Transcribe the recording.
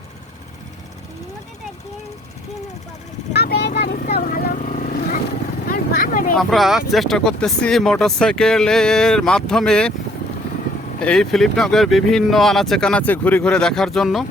আমরা চেষ্টা করতেছি মোটরসাইকেলের মাধ্যমে এই ফিলিপনগরের বিভিন্ন আনাচে কানাচে ঘুরে ঘুরে দেখার জন্য।